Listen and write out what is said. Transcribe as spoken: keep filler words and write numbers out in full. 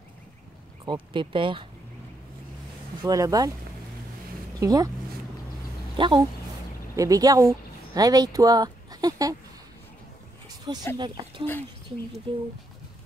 Gros pépère. On joue à la balle. Tu viens? Garou. Bébé Garou, réveille-toi. Toi, Sinbad. Attends, je fais une vidéo.